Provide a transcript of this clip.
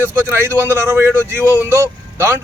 తీసుకొచ్చిన 567 జీవో ఉందో దాంట్లో.